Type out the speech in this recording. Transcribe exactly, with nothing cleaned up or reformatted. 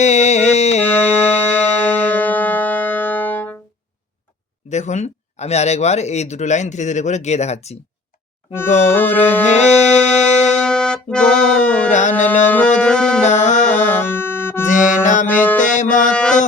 দেখুন, আমি আরেকবার এই দুটো লাইন ধীরে ধীরে করে গেয়ে দেখাচ্ছি। গৌর হে গৌর আনল মধুর নাম, যে নামেতে মত।